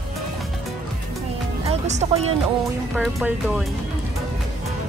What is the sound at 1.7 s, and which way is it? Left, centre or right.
Speech, centre.